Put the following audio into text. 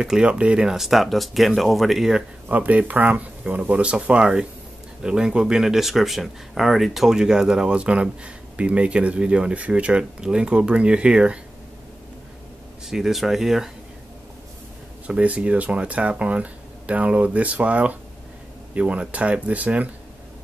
Updating and stop just getting the over-the-air update prompt. You want to go to Safari. The link will be in the description. I already told you guys that I was going to be making this video in the future. The link will bring you here. See this right here? So basically you just want to tap on download this file. You want to type this in.